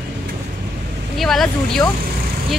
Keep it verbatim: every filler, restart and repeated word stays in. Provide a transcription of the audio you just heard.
ये वाला जूडियो, ये।